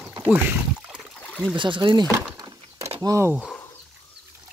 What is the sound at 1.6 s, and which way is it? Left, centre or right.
Speech, right.